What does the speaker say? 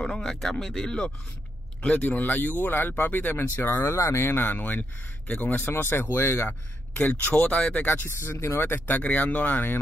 Cabrón, hay que admitirlo. Le tiró en la yugular, papi, te mencionaron la nena, Anuel, que con eso no se juega. Que el chota de Tekashi 69 te está criando la nena.